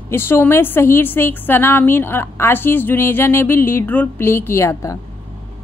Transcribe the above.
इस शो में शहीर शेख, सना अमीन और आशीष जुनेजा ने भी lead role play किया था।